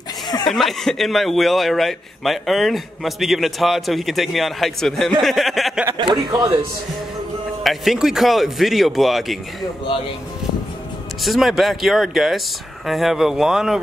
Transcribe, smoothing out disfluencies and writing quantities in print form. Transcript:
In my will, I write, my urn must be given to Todd so he can take me on hikes with him. What do you call this? I think we call it video blogging. Video blogging. This is my backyard, guys. I have a lawn over